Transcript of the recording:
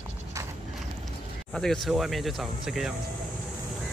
它这个车外面就长这个样子。